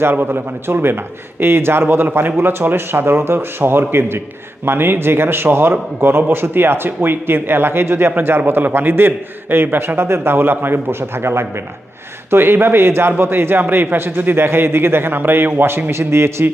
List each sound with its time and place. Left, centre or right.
0.0 s a man's voice: right